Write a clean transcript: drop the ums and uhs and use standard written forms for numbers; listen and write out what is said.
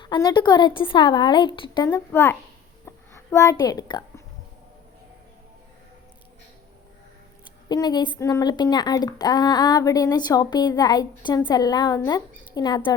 എന്നിട്ട് കുറച്ച് സവാള ഇട്ടിട്ടൊന്ന് വാട്ടിയെടുക്കാം. പിന്നെ ഗൈസ്, നമ്മൾ പിന്നെ അടുത്ത അവിടെ നിന്ന് ചോപ്പ് ചെയ്ത ഐറ്റംസ് എല്ലാം ഒന്ന് ഇതിനകത്തോട്ട്.